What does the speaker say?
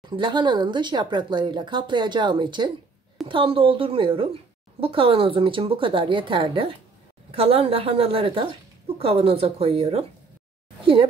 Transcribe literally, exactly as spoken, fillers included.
Lahananın dış yapraklarıyla kaplayacağım için tam doldurmuyorum. Bu kavanozum için bu kadar yeterli. Kalan lahanaları da bu kavanoza koyuyorum. Yine